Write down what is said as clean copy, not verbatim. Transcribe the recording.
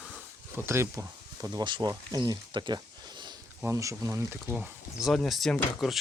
По три, по два шва. Мені таке. Головне, щоб воно не текло. Задня стінка, коротше.